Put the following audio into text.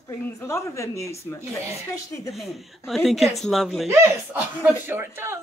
Brings a lot of amusement, especially the men. I think it's lovely. Yes, I'm sure it does.